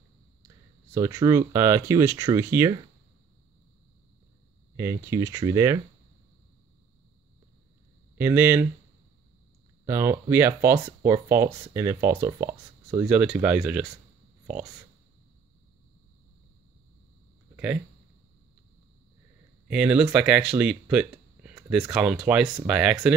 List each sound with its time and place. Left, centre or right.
0.9 s speech: centre
4.7 s speech: centre
8.2 s speech: centre
9.8 s speech: centre
19.7 s speech: centre